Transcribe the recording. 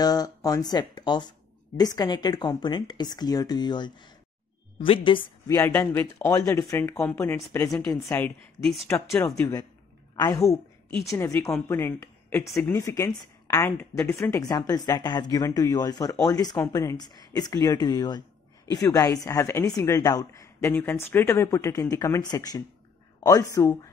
The concept of disconnected component is clear to you all. With this, we are done with all the different components present inside the structure of the web. I hope each and every component, its significance and the different examples that I have given to you all for all these components is clear to you all. If you guys have any single doubt, then you can straight away put it in the comment section. Also,